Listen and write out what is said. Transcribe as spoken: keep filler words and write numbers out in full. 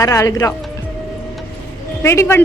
அழுகுறோம். Ready.